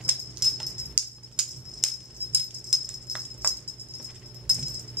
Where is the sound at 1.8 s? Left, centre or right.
Centre.